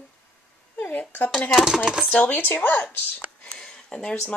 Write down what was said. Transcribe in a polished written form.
All right, cup and a half might still be too much. And there's my